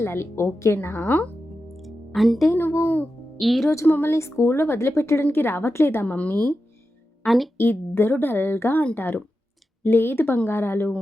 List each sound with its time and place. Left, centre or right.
0.0 s a woman's voice: left
1.7 s music: centre
2.5 s speech: left
3.3 s a woman's voice: centre
3.8 s speech: left
4.1 s a woman's voice: left
6.1 s speech: left
7.3 s a woman's voice: centre
7.5 s a woman's voice: left